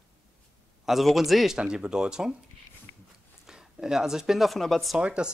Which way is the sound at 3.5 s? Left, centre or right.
Centre.